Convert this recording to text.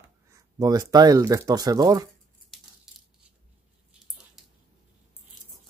Donde está el destorcedor.